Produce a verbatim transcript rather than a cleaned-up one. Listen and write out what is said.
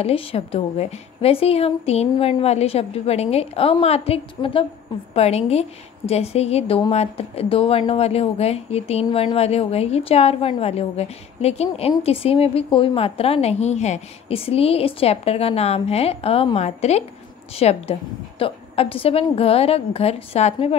वाले शब्द हो गए। वैसे ही हम तीन वर्ण वाले शब्द भी पढ़ेंगे। अमात्रिक मतलब पढ़ेंगे, जैसे ये दो मात्र दो वर्णों वाले हो गए, ये तीन वर्ण वाले हो गए, ये चार वर्ण वाले हो गए, लेकिन इन किसी में भी कोई मात्रा नहीं है, इसलिए इस चैप्टर का नाम है अमात्रिक शब्द। तो अब जैसे अपन घर घर साथ में।